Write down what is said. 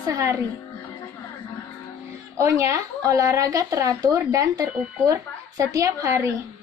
Sehari. O-nya, olahraga teratur dan terukur setiap hari.